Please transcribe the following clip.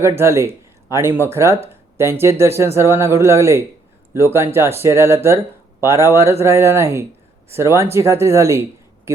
प्रगट झाले आणि मखरात त्यांचेच दर्शन सर्वांना घडू लागले. लोकांच्या आश्चर्याला तर पारावारच राहिला नाही. सर्वांची खात्री झाली की.